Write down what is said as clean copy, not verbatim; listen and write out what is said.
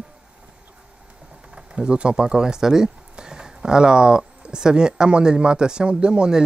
Les autres ne sont pas encore installés. Alors, ça vient à mon alimentation de mon